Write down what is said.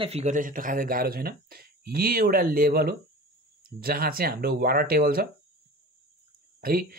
Figure चाहिँ त्यस्तो खासै गाह्रो छैन। यो एउटा लेभल हो जहाँ चाहिँ हाम्रो वाटर टेबल छ है।